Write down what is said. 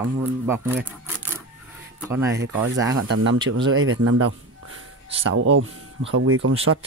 Bọc nguyên. Con này thì có giá khoảng tầm 5,5 triệu Việt Nam đồng. 6 ôm, không ghi công suất.